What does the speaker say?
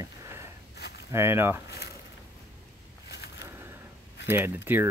And yeah, the deer